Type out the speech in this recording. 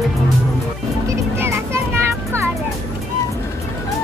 Teraz na akwarium.